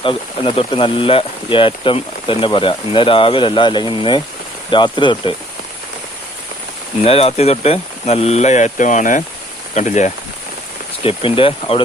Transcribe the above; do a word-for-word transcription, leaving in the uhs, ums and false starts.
തൊട്ട് നല്ല ഏറ്റം തന്നെ പറയാം. ഇന്ന് രാവിലെ അല്ല, അല്ലെങ്കിൽ ഇന്ന് രാത്രി തൊട്ട്, ഇന്നലെ രാത്രി തൊട്ട് നല്ല ഏറ്റമാണ്. കണ്ടില്ലേ, സ്റ്റെപ്പിന്റെ അവിടെ.